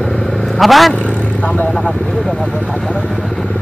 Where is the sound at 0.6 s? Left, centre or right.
Centre.